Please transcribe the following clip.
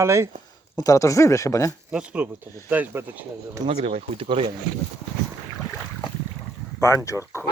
Dalej. No teraz to już wybierz chyba, nie? No spróbuj to, daj, będę ci nagrywał. To nagrywaj, chuj, tylko ryja nie nagrywaj. Bandzior, kurwa.